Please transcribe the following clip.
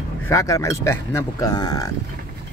Chácara mais os pernambucanos.